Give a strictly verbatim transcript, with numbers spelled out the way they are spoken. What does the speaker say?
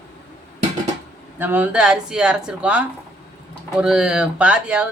நம்ம வந்து அரிசியை அரைச்சிருக்கோம். ஒரு பாதியாவது.